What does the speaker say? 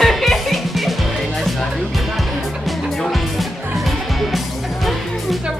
Very nice to have you.